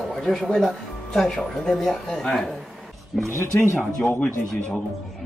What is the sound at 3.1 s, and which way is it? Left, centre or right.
Speech, right.